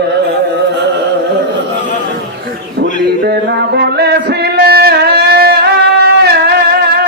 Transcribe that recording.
ভুলিবে না বলেছিলে।